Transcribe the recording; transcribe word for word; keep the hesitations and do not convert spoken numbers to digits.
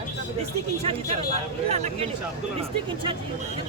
District incharge ಇದ್ದಾರಲ್ಲ, ಇಲ್ಲ ಅಲ್ಲ, ಕೇಳಿ, ಡಿಸ್ಟಿಕ್ ಇನ್ಚಾರ್ಜ್.